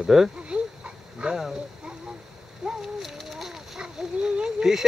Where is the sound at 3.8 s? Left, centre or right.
Centre.